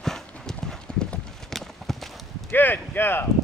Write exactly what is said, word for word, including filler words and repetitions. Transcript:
Good girl.